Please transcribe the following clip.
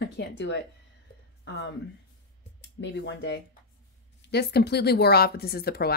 I can't do it. Maybe one day. This completely wore off, but this is the Pro.